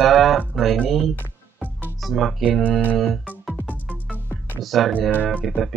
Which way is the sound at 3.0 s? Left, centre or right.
Centre.